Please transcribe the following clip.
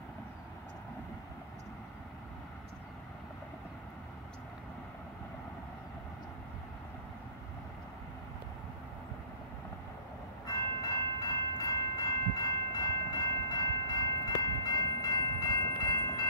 (no speech)